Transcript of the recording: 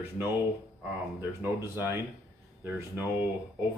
There's no design. There's no